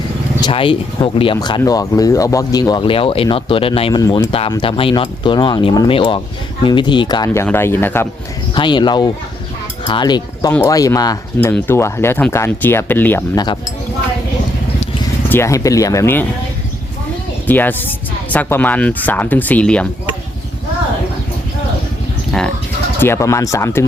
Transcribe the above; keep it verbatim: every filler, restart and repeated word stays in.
ใช้หกเหลี่ยมขันออกหรือเอาบล็อกยิงออกแล้วไอ้น็อตตัวด้านในมันหมุนตามทำให้น็อตตัวนอกนี่มันไม่ออกมีวิธีการอย่างไรนะครับ ให้เรา หาเหล็กป้องอ้อยมาหนึ่งตัว แล้วทำการเจียเป็นเหลี่ยมนะครับ เจียให้เป็นเหลี่ยมแบบนี้ เจียสักประมาณ สามถึงสี่ เหลี่ยม อ่าเจียประมาณ สามถึง